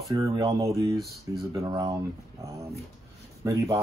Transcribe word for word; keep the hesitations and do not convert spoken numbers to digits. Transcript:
Fury, we all know these. These have been around. Um, Mini box.